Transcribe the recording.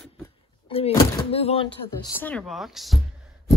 Let me move on to the center box.